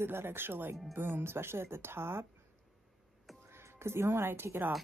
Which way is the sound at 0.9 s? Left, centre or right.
Right.